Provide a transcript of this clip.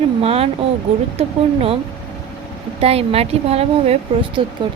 মান ও গুরুত্বপূর্ণ, তাই মাটি ভালোভাবে প্রস্তুত করতে।